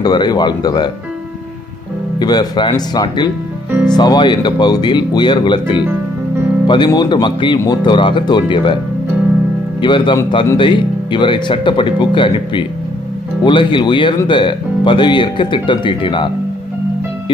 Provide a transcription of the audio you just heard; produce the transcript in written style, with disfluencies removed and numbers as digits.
வரை வாழ்ந்தவர். இவர் பிரான்ஸ் நாட்டில் சவாய் என்ற பகுதியில் உயர்குலத்தில் 13 மக்களில் மூத்தவராக தோன்றியவர். இவர் தம் தந்தை இவரை சட்ட படிப்புக்கு அனுப்பி உலகில் உயர்ந்த பதவியேற்க திட்டம் தீட்டினார்.